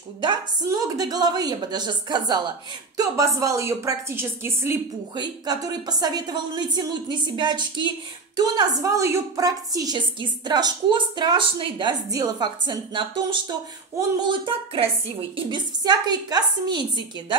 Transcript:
Да, с ног до головы, я бы даже сказала. То обозвал ее практически слепухой, который посоветовал натянуть на себя очки, то назвал ее практически страшко, страшной, да, сделав акцент на том, что он, мол, и так красивый и без всякой косметики, да.